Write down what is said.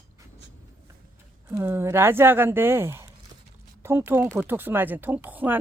라지아가인데 통통 보톡스 맞은 통통한.